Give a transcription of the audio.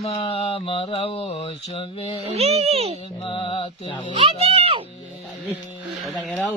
Ma rawo shon ve ma te.